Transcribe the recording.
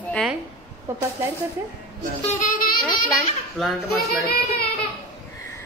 હે પપ્પા સ્લાઈડ કરશે? પ્લાન્ટમાં સ્લાઈડ.